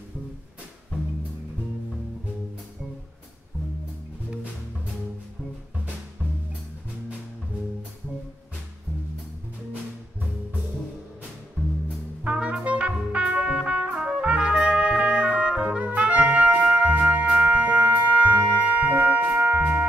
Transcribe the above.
(no speech)